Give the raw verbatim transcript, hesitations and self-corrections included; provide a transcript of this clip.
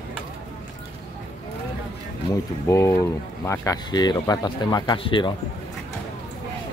Muito bolo, macaxeira. O tem macaxeira, ó.